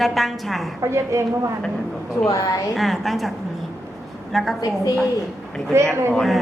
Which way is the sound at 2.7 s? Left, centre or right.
Centre.